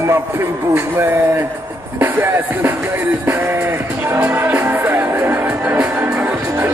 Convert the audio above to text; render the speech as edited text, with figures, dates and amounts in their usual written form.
My peoples, man. The Jazz Liberators, man.